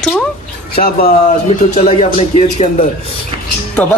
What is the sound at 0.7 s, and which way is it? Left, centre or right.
Speech, left.